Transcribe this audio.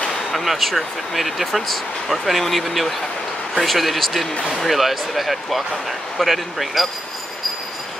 I'm not sure if it made a difference or if anyone even knew it happened. Pretty sure they just didn't realize that I had guac on there, but I didn't bring it up.